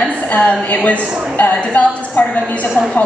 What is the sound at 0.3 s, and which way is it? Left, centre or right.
A woman's voice, left.